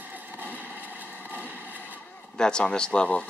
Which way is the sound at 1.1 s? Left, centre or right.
Right.